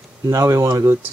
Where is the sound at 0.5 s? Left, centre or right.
Right.